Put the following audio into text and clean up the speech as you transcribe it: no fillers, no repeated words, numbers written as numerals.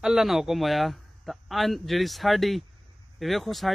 اللہ نا حکم ہویا تاں جیہڑی ساڈی ویکھو۔